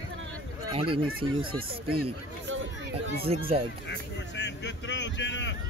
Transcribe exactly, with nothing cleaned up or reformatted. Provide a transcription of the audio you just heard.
Andy needs to use his speed. Like zigzag. Good throw, Jenna.